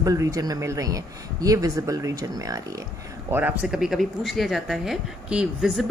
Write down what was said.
Reason में मिल रही हैं, ये विजिबल रीजन में आ रही है। और आपसे कभी कभी पूछ लिया जाता है कि विजिबल।